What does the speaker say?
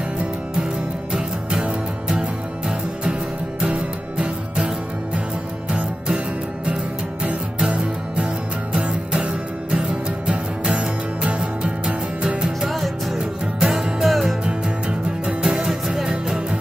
Trying to remember, but my feelings can't.